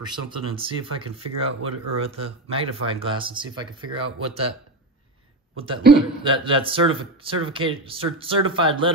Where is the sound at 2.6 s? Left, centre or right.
Centre.